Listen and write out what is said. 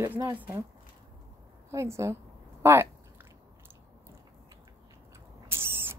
Looks nice though. I think so. Right.